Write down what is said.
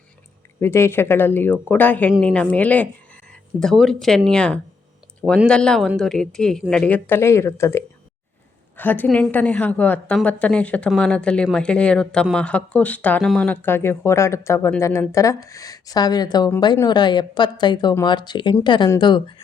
ವಿದೇಶಗಳಲ್ಲಿಯೂ ಕೂಡ ಹೆಣ್ಣಿನ ಮೇಲೆ ದೌರ್ಜನ್ಯ ಒಂದಲ್ಲ ಒಂದು ರೀತಿ ನಡೆಯುತ್ತಲೇ ಇರುತ್ತದೆ. 18ನೇ ಹಾಗೂ 19ನೇ ಶತಮಾನದಲ್ಲಿ ಮಹಿಳೆಯರು ತಮ್ಮ ಹಕ್ಕು ಸ್ಥಾನಮಾನಕ್ಕಾಗಿ ಹೋರಾಡುತ್ತಾ ಬಂದ ನಂತರ 1975 ಮಾರ್ಚ್ 8ರಂದು.